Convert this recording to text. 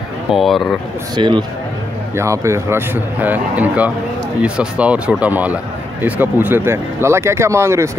और सेल यहाँ पे रश है इनका। ये सस्ता और छोटा माल है, इसका पूछ लेते हैं। लाला क्या क्या मांग रहे हो इसका?